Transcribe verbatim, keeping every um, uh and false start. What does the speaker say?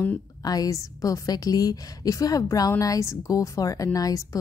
Eyes perfectly. If you have brown eyes, go for a nice